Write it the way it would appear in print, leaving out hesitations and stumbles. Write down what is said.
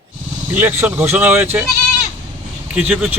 Election ঘোষণা হয়েছে, কিছু কিছু।